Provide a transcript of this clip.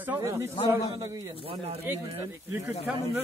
You could come in this.